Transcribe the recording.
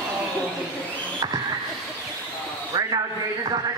Right now, Jaden's on a